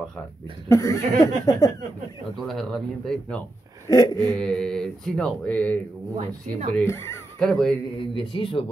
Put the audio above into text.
Trabajar, ¿viste? A todas las herramientas, no. Sí, no, uno siempre. Claro, porque indeciso.